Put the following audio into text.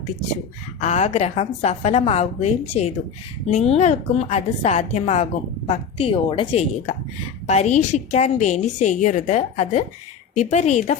പ്രാർത്ഥിച്ചു. ആഗ്രഹം സഫലമാവുകയും ചെയ്തു. നിങ്ങൾക്കും അത് സാധ്യമാകും. ഭക്തിയോടെ ചെയ്യുക. പരീക്ഷിക്കാൻ വേണ്ടി ചെയ്യരുത്, അത് വിപരീത.